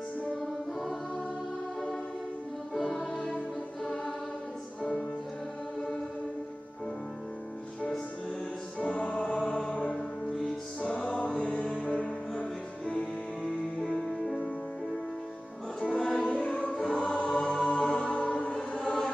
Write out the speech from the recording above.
No life, no life without its hunger. Each restless heart beats so imperfectly. But when you come and I